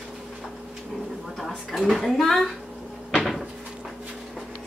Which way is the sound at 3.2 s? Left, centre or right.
Centre.